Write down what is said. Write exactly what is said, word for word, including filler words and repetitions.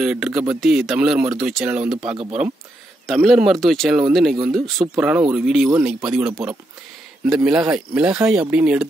ட்ரிக்கை பற்றி தமிழர் மருத்துவ சேனலை வந்து பார்க்க போகிறோம். தமிழர் மருத்துவ சேனலை வந்து இன்றைக்கி வந்து சூப்பரான ஒரு வீடியோவை இன்றைக்கி பதிவிட போகிறோம். இந்த மிளகாய் மிளகாய் அப்படின்னு எடுத்து.